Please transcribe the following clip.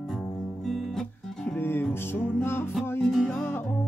Le uso na faia.